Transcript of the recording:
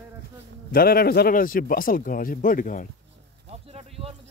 دَرے رَٹو، دَرے رَٹو، یہِ چھِ اَصٕل گاڈ، یہِ چھِ بٔڑ گاڈ۔